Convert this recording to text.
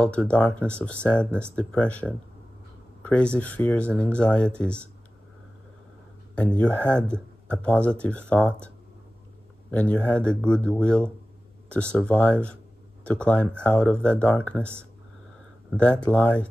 To darkness of sadness, depression, crazy fears and anxieties, and you had a positive thought, and you had a good will to survive, to climb out of that darkness, that light.